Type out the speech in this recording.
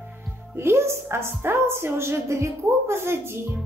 Лес остался уже далеко позади.